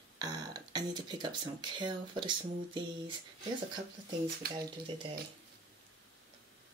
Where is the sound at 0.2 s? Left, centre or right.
Centre.